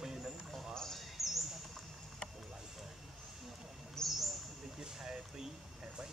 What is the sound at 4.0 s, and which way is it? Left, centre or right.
Bird, centre.